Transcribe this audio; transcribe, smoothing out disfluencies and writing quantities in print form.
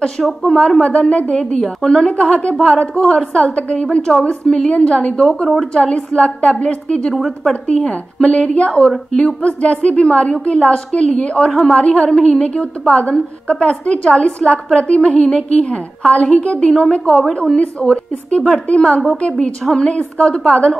अशोक कुमार मदन ने दे दिया। उन्होंने कहा कि भारत को हर साल तकरीबन 24 मिलियन यानी 2 करोड़ 40 लाख टैबलेट्स की जरूरत पड़ती है मलेरिया और ल्यूपस जैसी बीमारियों के इलाज के लिए, और हमारी हर महीने की उत्पादन कैपेसिटी 40 लाख प्रति महीने की है। हाल ही के दिनों में कोविड-19 और इसकी बढ़ती मांगों के बीच हमने इसका उत्पादन।